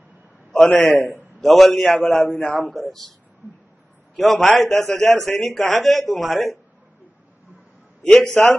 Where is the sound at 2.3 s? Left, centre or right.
Left.